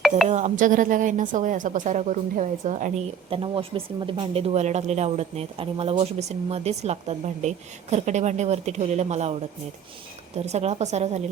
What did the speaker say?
तर आमच्या घरातल्या काहींना सवय असा पसारा करून ठेवायचं आणि त्यांना वॉश बेसिनमध्ये भांडे धुवायला टाकलेले आवडत नाहीत आणि मला वॉश बेसिनमध्येच लागतात भांडे, खरकटे भांडे वरती ठेवलेले मला आवडत नाहीत. तर सगळा पसारा झालेला.